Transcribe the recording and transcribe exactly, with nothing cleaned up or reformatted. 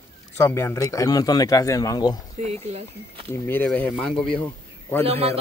Son bien ricos. Hay un montón de clases de mango. Sí, clase. Y mire, ve ese mango, viejo. Cuando se